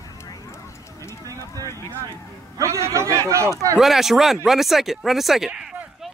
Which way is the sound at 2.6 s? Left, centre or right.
Right.